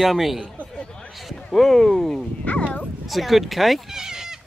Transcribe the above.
Yummy. Whoa. Hello. It's a good cake.